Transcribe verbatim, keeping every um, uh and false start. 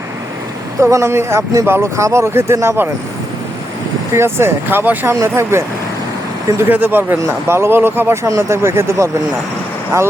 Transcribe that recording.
তখন আমি আপনি ভালো খাবারও খেতে না পারেন, ঠিক আছে? খাবার সামনে থাকবে কিন্তু খেতে পারবেন না, ভালো ভালো খাবার সামনে থাকবে, খেতে পারবেন না। আল্লাহ।